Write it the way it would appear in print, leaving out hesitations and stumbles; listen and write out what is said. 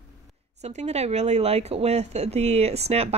Something that I really like with the snap